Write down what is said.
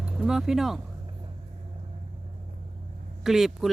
เห็นบ่พี่น้อง กลีบกุ